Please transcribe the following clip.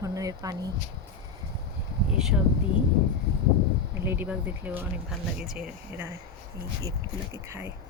ধনের পানি এসব দিই। লেডিবাগ দেখলেও অনেক ভালো লাগে যে এরা এই গিফটগুলোকে খায়।